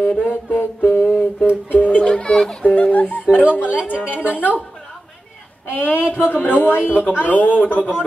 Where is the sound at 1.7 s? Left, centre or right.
Left.